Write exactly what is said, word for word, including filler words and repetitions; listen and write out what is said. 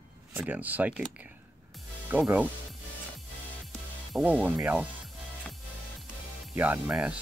Again, Psychic, Gogoat, Alolan Meowth, Yanmass.